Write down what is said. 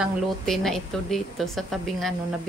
Ang lote na ito dito sa tabing ano na.